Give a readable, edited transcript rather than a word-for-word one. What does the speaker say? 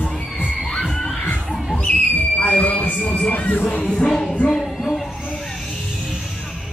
Go, go, go.